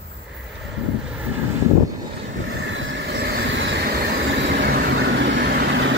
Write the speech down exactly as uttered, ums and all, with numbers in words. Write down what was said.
(no speech)